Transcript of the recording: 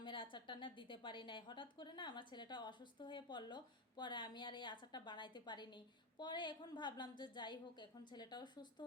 আমের আচারটা না দিতে পারি নাই। হঠাৎ করে না আমার ছেলেটা অসুস্থ হয়ে পড়লো, পরে আমি আর এই আচারটা বানাইতে পারিনি। পরে এখন ভাবলাম যে যাই হোক, এখন ছেলেটাও সুস্থ।